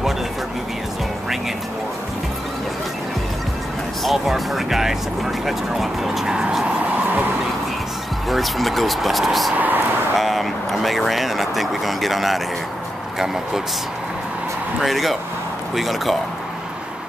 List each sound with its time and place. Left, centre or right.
4.0 s speech: centre
8.3 s speech: centre
9.6 s speech: right
10.1 s speech: centre
14.8 s speech: centre